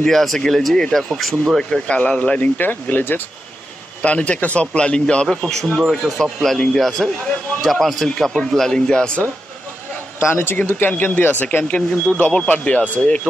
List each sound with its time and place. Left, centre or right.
0.0 s speech: centre
1.6 s speech: centre
4.0 s speech: centre
10.3 s speech: left